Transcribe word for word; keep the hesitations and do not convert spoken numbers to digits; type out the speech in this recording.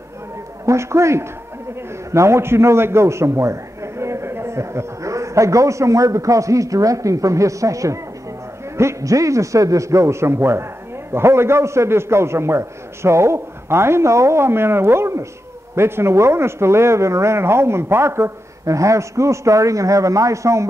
Well, that's great. Now, I want you to know that goes somewhere. That goes somewhere because He's directing from His session. He, Jesus said this goes somewhere. The Holy Ghost said this goes somewhere. So, I know I'm in a wilderness. It's in a wilderness to live in a rented home in Parker and have school starting and have a nice home.